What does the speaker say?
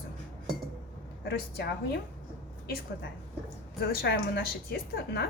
Розтягуємо і складаємо. Залишаємо наше тісто на